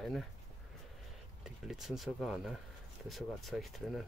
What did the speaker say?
Die glitzern sogar, ne? Da ist sogar Zeug drinnen.